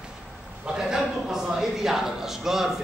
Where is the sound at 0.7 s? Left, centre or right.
Centre.